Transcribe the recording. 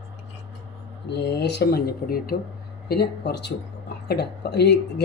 ലേശം മഞ്ഞൾപ്പൊടി ഇട്ടു, പിന്നെ കുറച്ച് ഉപ്പ് കേട്ടോ. ഈ.